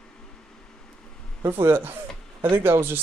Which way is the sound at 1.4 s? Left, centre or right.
Right.